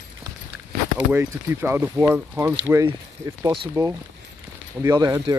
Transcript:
A way to keep out of harm's way if possible. On the other hand,